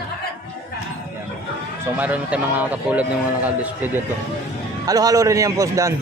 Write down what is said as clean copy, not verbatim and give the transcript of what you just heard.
Ayan. So mayroon tayong mga katulad ng mga naka-display dito. Halo-halo rin yan, Boss Dan.